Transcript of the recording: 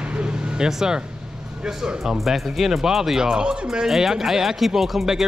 Yes, sir. Yes, sir. I'm back again to bother you all. I told you, man. Hey, I keep on coming back.